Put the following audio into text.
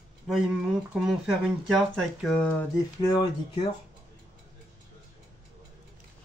Là, il me montre comment faire une carte avec des fleurs et des cœurs.